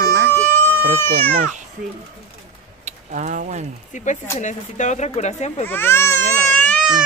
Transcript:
Fresco de mosh. Sí. Ah, bueno. Sí, pues si se necesita otra curación, pues volvemos mañana, ¿verdad?